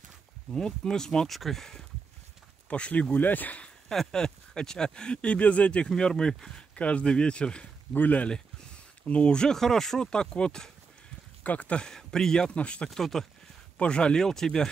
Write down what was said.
Вот мы с матушкой пошли гулять. Хотя и без этих мер мы каждый вечер гуляли. Но уже хорошо, так вот как-то приятно, что кто-то пожалел тебя.